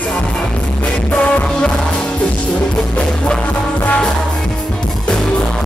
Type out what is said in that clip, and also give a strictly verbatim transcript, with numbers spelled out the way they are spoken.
ไม่ต้องรักก็ช่วยกันเป็นความรัก